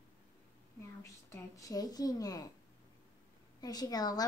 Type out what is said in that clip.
Now she starts shaking it. Now she got a